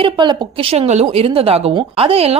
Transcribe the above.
பல பொக்கிஷங்களும் இருந்ததாகவும் அதையெல்லாம்